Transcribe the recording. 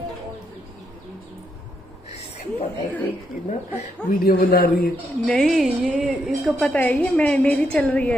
पता है ना वीडियो बना रही है। नहीं, ये इसको पता है ये मैं मेरी चल रही है।